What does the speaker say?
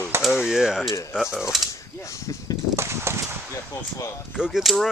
Oh yeah. Yeah. Uh-oh. Yeah, full slow. Go get the